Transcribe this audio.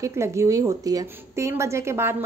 लगी हुई होती है। 3 बजे के बाद।